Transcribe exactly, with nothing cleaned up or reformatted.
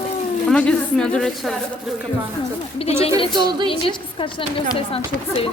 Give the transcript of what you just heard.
Ama gözükmüyor. Dur açalım. Dur kapağını açalım. Bir de yengeç olduğu için yengeç kıskaçlarını gösterirsen çok sevinirim.